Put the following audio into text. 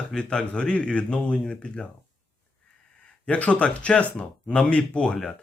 Літак згорів і відновленню не підлягав. Якщо так чесно, на мій погляд,